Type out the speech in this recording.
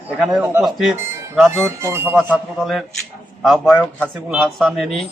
এখানে উপস্থিত রাজৈর পৌরসভা ছাত্রদলের আহ্বায়ক হাসিবুল হাসান এনি।